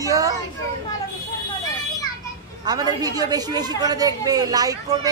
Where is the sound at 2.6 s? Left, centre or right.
Centre.